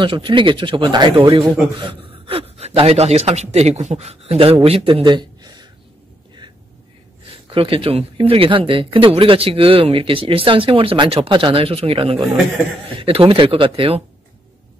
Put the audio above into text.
좀 틀리겠죠. 저번 나이도 어리고 나이도 아직 30대이고 나는 50대인데 그렇게 좀 힘들긴 한데. 근데 우리가 지금 이렇게 일상생활에서 많이 접하잖아요. 소송이라는 거는. 도움이 될 것 같아요.